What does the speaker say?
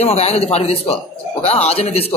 ఒక యాంగిల్ 40 తీసుకో, ఒక ఆజని తీసుకో.